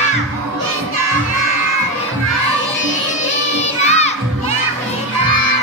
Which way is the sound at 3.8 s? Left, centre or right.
Centre.